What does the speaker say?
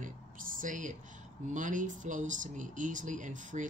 Say it. Money flows to me easily and freely.